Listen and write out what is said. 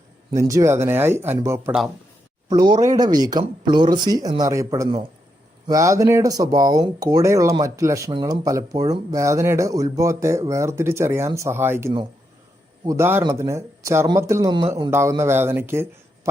നെഞ്ചുവേദനയായി അനുഭവപ്പെടാം. പ്ലൂറയുടെ വീക്കം പ്ലൂറിസി എന്നറിയപ്പെടുന്നു. വേദനയുടെ സ്വഭാവവും കൂടെയുള്ള മറ്റ് ലക്ഷണങ്ങളും പലപ്പോഴും വേദനയുടെ ഉത്ഭവത്തെ വേർതിരിച്ചറിയാൻ സഹായിക്കുന്നു. ഉദാഹരണത്തിന്, ചർമ്മത്തിൽ നിന്ന് ഉണ്ടാകുന്ന വേദനയ്ക്ക്.